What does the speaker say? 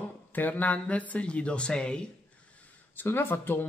Theo Hernandez gli do 6. Secondo me ha fatto un